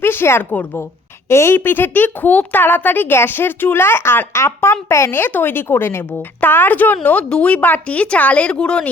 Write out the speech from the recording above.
Share করব। এই পিঠেটি খুব তাড়াতাড়ি গ্যাসের চুলায় আর আপ্পাম প্যানে তৈরি করে নেব। তার জন্য 2 বাটি চালের গুঁড়ো।